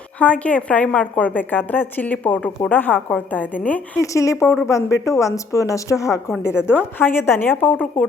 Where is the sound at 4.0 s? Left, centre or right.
Left.